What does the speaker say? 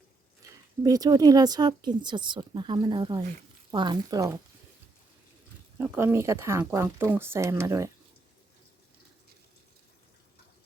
บีทรูทนี่เราชอบกินสดๆนะคะ มันอร่อยหวานกรอบ แล้วก็มีกระถางกวางตุ้งแซมมาด้วย